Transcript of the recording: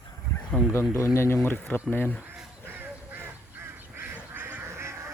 Hanggang doon yan yung riprap na yan.